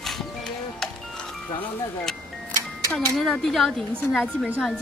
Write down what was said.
大奶奶的地窖顶现在基本上已经。